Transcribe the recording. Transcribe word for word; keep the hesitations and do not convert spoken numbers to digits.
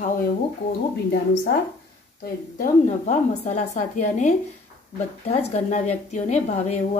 ખાઓ એવું કોરું ભીંડાનું શાક. તો એકદમ નવા મસાલા સાથે અને બધા જ ઘરના વ્યક્તિઓને ભાવે એવું.